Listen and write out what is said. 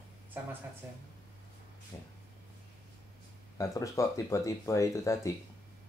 Sama saja. Ya. Nah, terus kok tiba-tiba itu tadi?